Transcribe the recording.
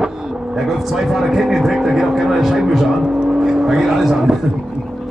Der Golf 2-Fahrer kennt den Trick, da geht auch gerne mal der Scheibenwischer an. Da geht alles an.